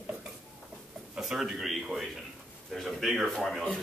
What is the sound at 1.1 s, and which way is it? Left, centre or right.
A man's voice, centre.